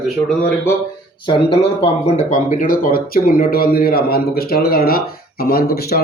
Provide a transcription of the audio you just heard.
തൃശ്ശൂർ എന്ന് പറയുമ്പോൾ സെൻട്രൽ ഒരു പമ്പുണ്ട്. പമ്പിന്റെ അടുത്ത് കുറച്ച് മുന്നോട്ട് വന്നു കഴിഞ്ഞാൽ അമാൻ ബുക്ക് സ്റ്റാൾ കാണാം. Aman book stall.